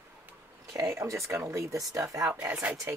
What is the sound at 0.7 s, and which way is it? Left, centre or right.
Speech, right.